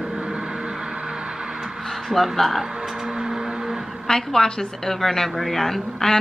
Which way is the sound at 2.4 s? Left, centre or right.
Centre.